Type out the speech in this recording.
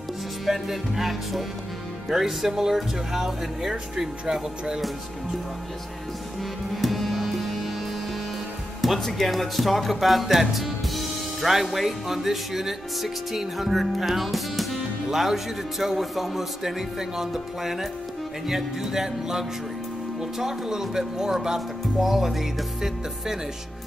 Suspended axle, very similar to how an Airstream travel trailer is constructed. Once again, let's talk about that dry weight on this unit, 1,600 pounds. Allows you to tow with almost anything on the planet and yet do that in luxury. We'll talk a little bit more about the quality, the fit, the finish.